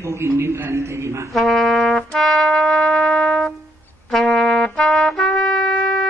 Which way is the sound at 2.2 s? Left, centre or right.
Centre.